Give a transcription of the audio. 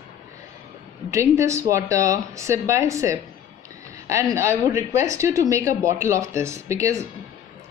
Drink this water sip by sip, and I would request you to make a bottle of this, because